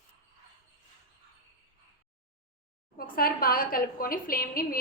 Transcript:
ఒకసారి బాగా కలుపుకొని ఫ్లేమ్ని